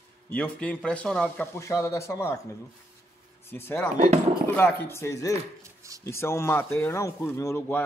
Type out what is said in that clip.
E eu fiquei impressionado com a puxada dessa máquina, viu? Sinceramente, vou costurar aqui pra vocês verem. Isso é um material, não um curvinho uruguai.